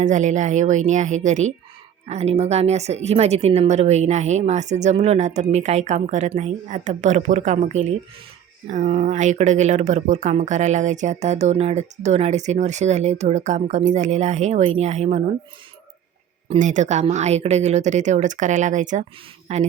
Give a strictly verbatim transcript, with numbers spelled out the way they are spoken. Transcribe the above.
झालेलं आहे. वहिनी आहे घरी आणि मग आम्ही असं, ही माझी तीन नंबर बहीण आहे. मग असं जमलो ना तर मी काही काम करत नाही. आता भरपूर कामं केली. आईकडं गेल्यावर भरपूर कामं करायला लागायची. आता दोन अडीच दोन अडीच तीन वर्ष झाले, थोडं काम कमी झालेलं आहे, वहिनी आहे म्हणून. नाही तर कामं आईकडे गेलो तरी तेवढंच करायला लागायचं. आणि.